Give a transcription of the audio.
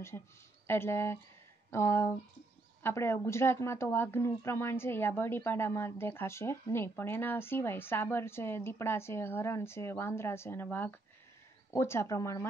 છે. એટલે આપણે ગુજરાતમાં તો વાઘનું પ્રમાણ છે એ આ બરડીપાડામાં દેખાશે નહીં, પણ એના સિવાય સાબર છે, દીપડા છે, હરણ છે, વાંદરા છે અને વાઘ ઓછા પ્રમાણમાં.